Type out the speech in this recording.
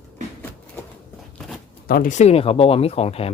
ตอนที่ซื้อเนี่ยเขาบอกว่ามีของแถม